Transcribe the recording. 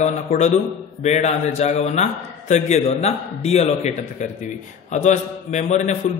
ಕೊಡೋದು, ಬೇಡ ಅಂದರೆ ಜಾಗವನ್ನು ತೆಗೆಯೋದು, ಅದನ್ನ ಡಿಅಲೋಕೇಟ್ ಅಂತ ಕರಿತೀವಿ. ಅಥವಾ ಮೆಮೊರಿನೇ ಫುಲ್.